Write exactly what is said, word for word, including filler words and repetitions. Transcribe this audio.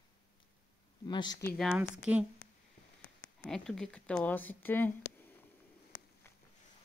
Мъжки, дамски. Ето ги каталозите.